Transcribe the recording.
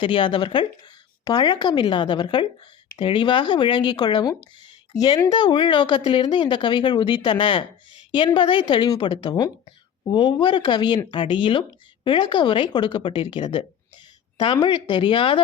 தெரியாதவர்கள், பழக்கமில்லாதவர்கள் தெளிவாக விளங்கிக் கொள்ளவும், எந்த உள்நோக்கத்திலிருந்து இந்த கவிகள் உதித்தன என்பதை தெளிவுபடுத்தவும் ஒவ்வொரு கவியின் அடியிலும் விளக்க உரை கொடுக்கப்பட்டிருக்கிறது. தமிழ் தெரியாத.